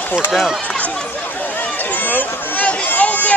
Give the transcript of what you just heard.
Fourth down.